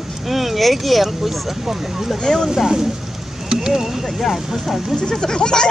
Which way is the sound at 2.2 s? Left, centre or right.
Left.